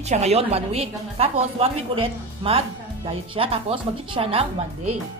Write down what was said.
Siya ngayon, 1 week. Tapos, 1 week ulit, mag-diet siya. Tapos, mag-cheat siya ng 1 day.